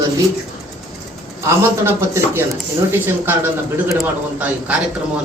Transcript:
ಆಮಂತ್ರಣ ಪತ್ರಿಕೆಯನ್ನು, ಇನ್ವಿಟೇಷನ್ ಕಾರ್ಡನ್ನು ಬಿಡುಗಡೆ ಮಾಡುವಂಥ ಈ ಕಾರ್ಯಕ್ರಮವನ್ನು.